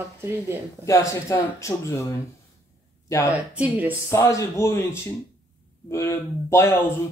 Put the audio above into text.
Top 3 diyelim. Gerçekten çok güzel oyun. Ya Evet, Tigris. Sadece bu oyun için böyle bayağı uzun.